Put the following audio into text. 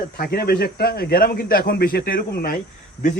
থাকি না বেশি একটা, গ্রামে কিন্তু এখন বেশি একটা এরকম নাই বেশি।